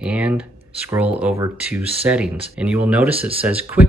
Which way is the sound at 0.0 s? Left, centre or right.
Centre.